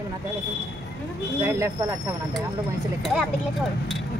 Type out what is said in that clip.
बनाते हैं, लेकिन राइट लेफ्ट वाला अच्छा बनाता है। हम लोग वहीं से लेकर आते हैं।